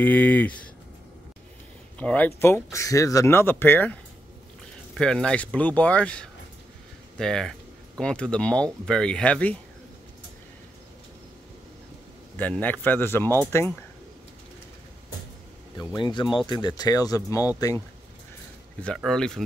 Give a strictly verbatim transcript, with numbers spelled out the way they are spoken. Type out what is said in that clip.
Peace. All right, folks, here's another pair. Pair of nice blue bars. They're going through the molt very heavy. The neck feathers are molting. The wings are molting. The tails are molting. These are early from